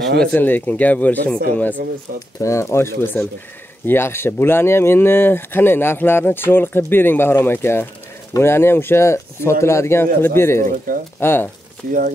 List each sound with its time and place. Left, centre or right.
0.3 s speech: left
2.4 s speech: left